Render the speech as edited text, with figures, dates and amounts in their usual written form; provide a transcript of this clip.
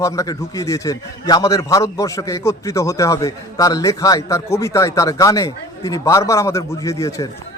ভাবনাকে ঢুকিয়ে দিয়েছেন যে আমাদের ভারতবর্ষকে একত্রিত হতে হবে। তার লেখায়, তার কবিতায়, তার গানে তিনি বারবার আমাদের বুঝিয়ে দিয়েছেন।